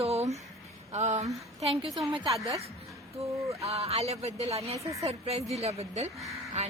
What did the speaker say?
So thank you so much Adarsh, तू आल्याबद्दल आणि असं सरप्राईज दिल्याबद्दल. आणि